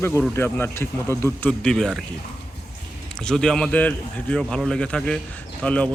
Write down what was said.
গরুটি আপনার ঠিক মতো দুধ টুধ দিবে আর কি। যদি আমাদের ভিডিও ভালো লেগে থাকে তাহলে।